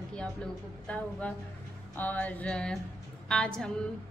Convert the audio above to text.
कि आप लोगों को पता होगा। और आज हम